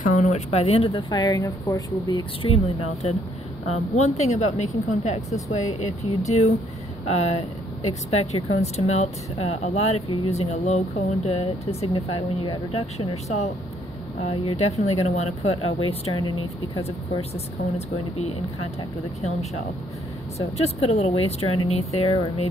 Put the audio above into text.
Cone, which by the end of the firing, of course, will be extremely melted. One thing about making cone packs this way, if you do expect your cones to melt a lot, if you're using a low cone to signify when you add reduction or salt, you're definitely going to want to put a waster underneath because, of course, this cone is going to be in contact with a kiln shelf. So just put a little waster underneath there, or maybe